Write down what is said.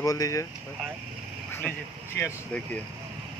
बोल दीजिए। हाय, लीजिए, चीयर्स। देखिए।